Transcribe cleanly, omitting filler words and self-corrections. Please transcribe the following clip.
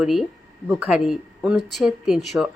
বুখারী অনুচ্ছেদ 300।